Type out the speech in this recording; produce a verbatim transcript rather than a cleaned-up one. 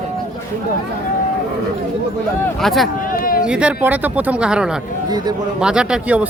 আচ্ছা, ঈদের পরে তো প্রথম কাহারোল হাট, বাজারটার কি অবস্থা?